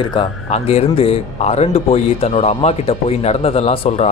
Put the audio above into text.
இருக்கா. அங்க இருந்து அரண்டு போய் தன்னோட அம்மா கிட்ட போய் நடந்ததெல்லாம் சொல்றா.